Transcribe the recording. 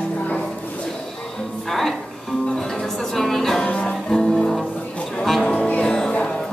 All right. I guess that's what I'm gonna do.